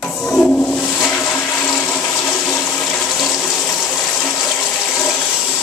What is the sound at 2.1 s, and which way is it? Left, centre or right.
Toilet flush, left.